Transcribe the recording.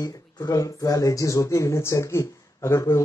Total 12 edges होती है unit cell की। अगर कोई।